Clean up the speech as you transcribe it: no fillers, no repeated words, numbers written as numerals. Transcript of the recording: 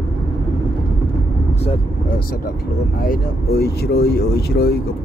សិតតែខ្លួនឯងអើយជ្រុយអើយជ្រុយ។